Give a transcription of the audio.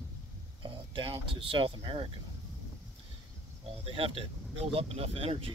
down to South America. They have to build up enough energy.